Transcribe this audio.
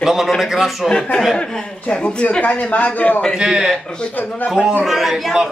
No, ma non è grasso, cioè proprio il cane magro. Perché questo non ha corre, ma.